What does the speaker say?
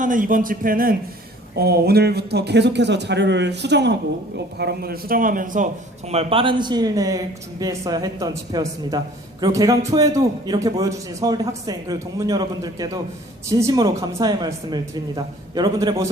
이번 집회는 오늘부터 계속해서 자료를 수정하고 발언문을 수정하면서 정말 빠른 시일 내에 준비했어야 했던 집회였습니다. 그리고 개강 초에도 이렇게 모여주신 서울대 학생 그리고 동문 여러분들께도 진심으로 감사의 말씀을 드립니다. 여러분들의 모습.